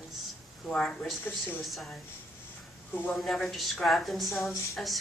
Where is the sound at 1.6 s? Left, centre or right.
Centre.